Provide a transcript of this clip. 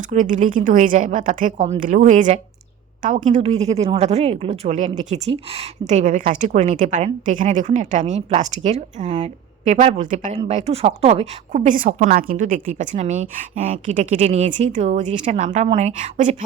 করে দিলেই কিন্তু হয়ে যায়, বা তার থেকে কম দিলেও হয়ে যায়। তাও কিন্তু 2 থেকে 3 ঘন্টা ধরে এগুলো চলে, আমি দেখেছি। তো এইভাবে কাজটি করে নিতে পারেন। তো এখানে দেখুন একটা আমি প্লাস্টিকের পেপার বলতে পারেন, বা একটু শক্ত হবে, খুব বেশি শক্ত না কিন্তু, দেখতেই পাচ্ছেন আমি কেটে কেটে নিয়েছি। তো জিনিসটার নামটা মনে নেই, ওই যে।